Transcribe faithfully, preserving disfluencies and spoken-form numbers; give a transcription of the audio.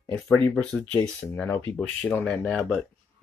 And Freddy versus Jason. I know people shit on that now, but